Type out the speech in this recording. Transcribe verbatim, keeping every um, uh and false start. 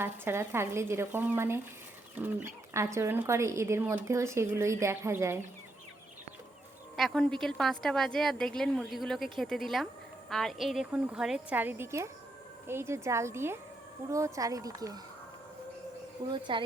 বাচ্চারা থাকলে যেরকম মানে আচরণ করে, এদের মধ্যেও সেগুলোই দেখা যায়। এখন বিকেল পাঁচটা বাজে, আর দেখলেন মুরগিগুলোকে খেতে দিলাম। আর এই দেখুন ঘরের চারিদিকে এই যে জাল দিয়ে পুরো চারিদিকে পুরো চারি।